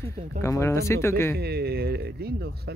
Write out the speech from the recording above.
Camaroncito que... Lindo.